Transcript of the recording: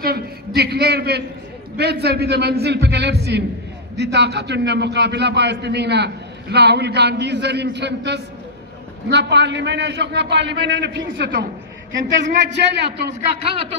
ڈکلیئر بید، بید زیربی دے منزل پیکھہ لیبسین۔ دی طاقت نہ مقابلہ باید پی مِنگ نہ راہل گاندھی زیرین کھنتس ن٘ا پارلیمنٹ جوخ، ن٘ا پارلیمنٹ نہ فِنگسے تونگ۔ کھنتس ن٘ا جیل تونگس، گا کھنگ تونگ۔